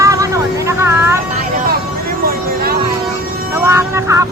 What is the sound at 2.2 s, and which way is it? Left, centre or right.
Vehicle, right.